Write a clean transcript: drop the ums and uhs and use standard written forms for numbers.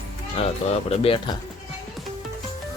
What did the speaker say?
હા, તો આપણે બેઠા.